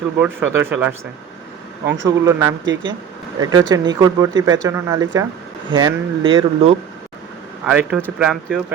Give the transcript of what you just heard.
Board 17 সাল আসছে। অংশগুলোর নাম কি কি? একটা হচ্ছে নিকটবর্তী পেঁচানো নালিকা, হেনলের লুপ, আরেকটা হচ্ছে প্রান্তীয়।